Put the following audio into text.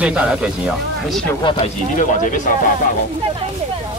你等下价钱哦，你小可代志，你欲偌济？欲300、150。